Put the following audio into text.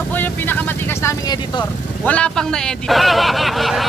Ito po yung pinakamatikas naming editor. Wala pang na-edit.